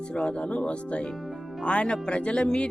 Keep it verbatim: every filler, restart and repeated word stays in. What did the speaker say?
ఆశీర్వాదాలు వస్తాయి. ఆయన ప్రజల మీద.